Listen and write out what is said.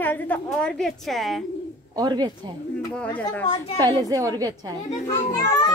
ख्याल से तो और भी अच्छा है। और भी अच्छा है, बहुत ज्यादा। पहले से और भी अच्छा है।